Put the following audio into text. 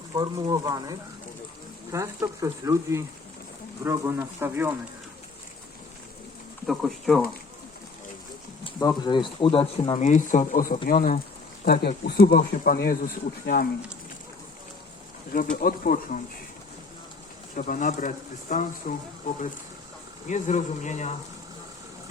Formułowanych często przez ludzi wrogo nastawionych do Kościoła. Dobrze jest udać się na miejsce odosobnione, tak jak usuwał się Pan Jezus z uczniami. Żeby odpocząć, trzeba nabrać dystansu wobec niezrozumienia.